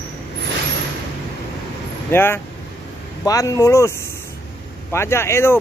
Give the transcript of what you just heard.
Ya, ban mulus, pajak hidup.